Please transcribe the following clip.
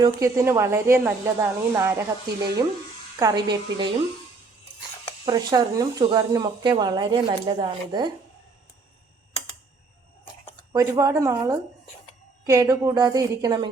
ആരോഗ്യത്തിന് വളരെ നല്ലതാണ് ഈ നാരകത്തിലയും കറിവേപ്പിലയും. പ്രഷറിനും ഷുഗറിനുമൊക്കെ വളരെ നല്ലതാണിത്. ഒരുപാട് നാൾ കേടുകൂടാതെ ഇരിക്കണമെങ്കിൽ.